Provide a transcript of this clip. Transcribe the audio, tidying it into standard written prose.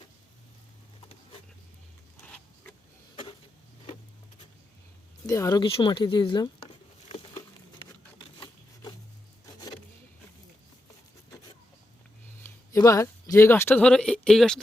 দিয়ে আরও কিছু মাটি দিয়ে দিলাম। এবার যে গাছটা ধরো এই গাছটা।